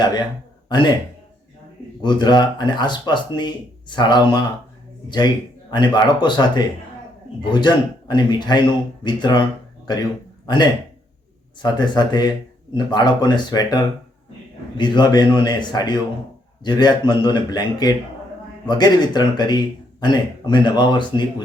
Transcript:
આવ્યા અને ગોધરા અને આસપાસની શાળાઓમાં જઈ અને બાળકો સાથે ભોજન અને મીઠાઈનું વિતરણ કર્યું અને સાથે સાથે બાળકોને સ્વેટર, વિધવા બહેનોને સાડીઓ, જરૂરિયાતમંદોને બ્લેન્કેટ વગેરે વિતરણ કરી અને અમે નવા વર્ષની.